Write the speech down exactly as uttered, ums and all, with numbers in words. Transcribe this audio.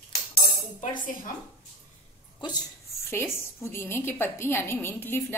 और ऊपर से हम कुछ फ्रेश पुदीने के पत्ती यानी मिंट लीफ।